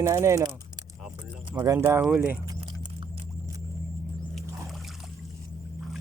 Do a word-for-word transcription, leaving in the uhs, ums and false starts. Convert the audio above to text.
Na ano eh, no? Hapon lang. Maganda huli.